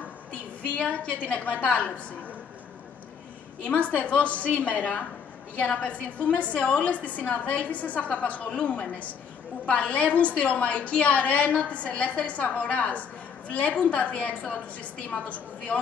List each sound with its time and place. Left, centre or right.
0.3 s a woman's voice: left
3.6 s a woman's voice: left